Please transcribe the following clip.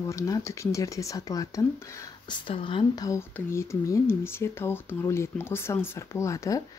Орнына дүкендерде сатылатын ысталған тауықтың етімен немесе тауықтың рулетін қоссаңыздар болады.